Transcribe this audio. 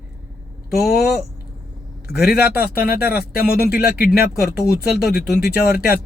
तो घरी जात असताना त्या रस्त्यामधून तिला किडनॅप करतो, उचलतो तिथून, तिच्यावरती.